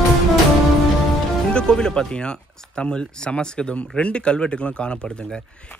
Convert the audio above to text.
இந்த கோவிலை பார்த்தீங்கன்னா தமிழ், சமஸ்கிருதம் ரெண்டு கல்வெட்டுகளும் காணப்படுதுங்க.